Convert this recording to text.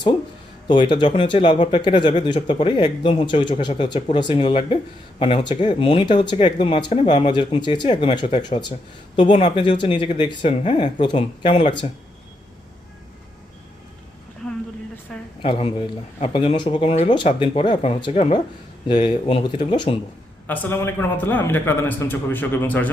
তো এটা যখন হচ্ছে লাল ভাবটা কেটে যাবে 2 সপ্তাহ পরেই একদম হচ্ছে ওই চোখের সাথে হচ্ছে পুরো সিমিলার লাগবে। মানে হচ্ছে কি মনিটা হচ্ছে কি একদম মাঝখানে বা আমরা যেরকম চেয়েছি একদম 100-তে 100 আছে। তো বোন, আপনি যে হচ্ছে নিজেকে দেখছেন, হ্যাঁ, প্রথম কেমন লাগছে? আলহামদুলিল্লাহ স্যার। আলহামদুলিল্লাহ। আপনার জন্য শুভকামনা রইল। 7 দিন পরে আপনার হচ্ছে কি আমরা যে অনুভূতিটাগুলো শুনবো। আসসালামু আলাইকুম রহমতুল্লাহ। আমি ডাক্তার আদনান ইসলাম, চক্ষু বিশেষজ্ঞ এবং সার্জন।